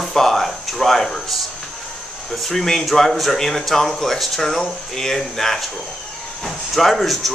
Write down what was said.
5, drivers. The three main drivers are anatomical, external, and natural. Drivers.